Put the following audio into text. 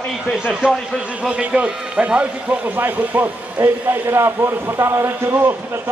Visser. Johnny Visser is looking good. Met Huizing volgens mij goed voor. Even kijken daar voor de Spartanen Rentje Roelof met.